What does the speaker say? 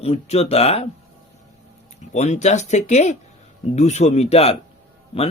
উচ্চতা 50 থেকে 200 মিটার। মানে।